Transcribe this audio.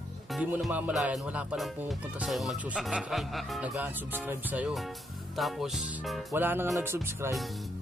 Hindi mo namamalayan, wala palang pumupunta sa'yo nagsusubscribe, nag-unsubscribe sa'yo. Tapos, wala na nga nag-subscribe.